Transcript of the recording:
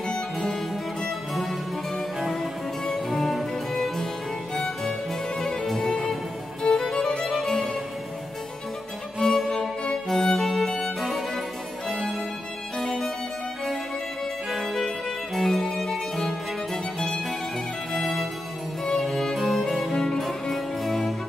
(no speech)